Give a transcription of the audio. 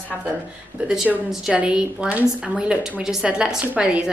Have them, but the children's jelly ones, and we looked and we just said, let's just buy these.